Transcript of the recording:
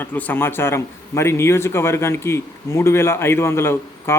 సమాచారం. మరి నియోజకవర్గానికి 3,500.